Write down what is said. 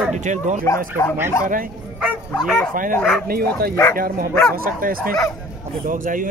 Detail दोनों जो है इसका डिमांड कर रहे हैं। ये फाइनल रेट नहीं होता, ये प्यार मोहब्बत हो सकता है इसमें। डॉग्स आई हुए।